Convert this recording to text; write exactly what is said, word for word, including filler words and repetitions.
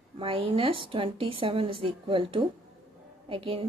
Minus twenty seven is equal to again.